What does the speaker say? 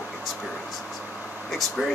Experiences.